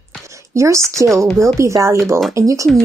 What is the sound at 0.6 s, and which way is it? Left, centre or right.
Speech, right.